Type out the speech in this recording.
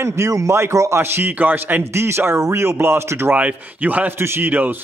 New micro RC cars, and these are a real blast to drive. You have to see those.